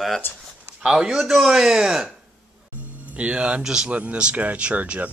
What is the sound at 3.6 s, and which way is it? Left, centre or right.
Speech, centre.